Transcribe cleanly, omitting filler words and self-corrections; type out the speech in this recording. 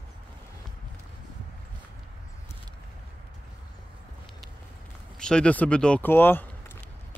Przejdę sobie dookoła.